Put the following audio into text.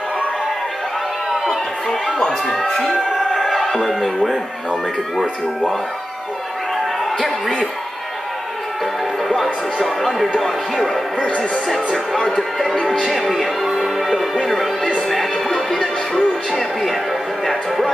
What the fuck? He wants me to cheat? Let me win, and I'll make it worth your while. Get real. Roxas, our underdog hero, versus Setzer, our defending champion. The winner of this match will be the true champion. That's right.